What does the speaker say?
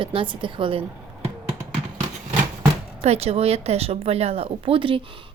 15 хвилин. Печиво я теж обваляла у пудрі.